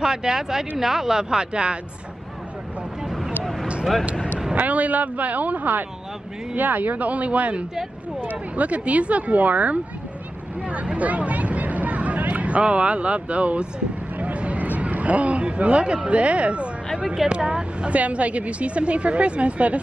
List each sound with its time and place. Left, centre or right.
0.0 s speech: right
3.0 s vehicle: centre
4.6 s speech: right
10.7 s a sound: right
12.6 s speech: right
17.3 s speech: right
17.9 s a woman's voice: right